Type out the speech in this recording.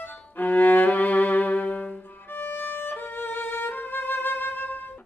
(no speech)